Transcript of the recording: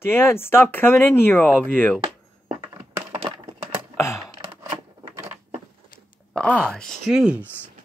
Damn it, stop coming in here, all of you. Ah, jeez.